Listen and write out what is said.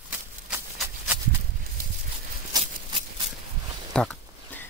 Так.